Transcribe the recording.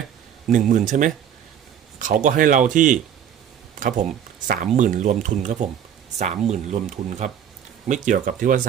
10,000ใช่ไหม เขาก็ให้เราที่ ครับผม30,000รวมทุนครับผม30,000รวมทุนครับ ไม่เกี่ยวกับที่ว่า